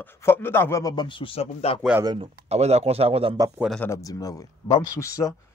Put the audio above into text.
Fòk nou ta vrèman banm sous lan pou m ta kwè avè nou. Aprè sa konsa konsa m pap kwè nan sa nap di m lan vre. Banm sous lan.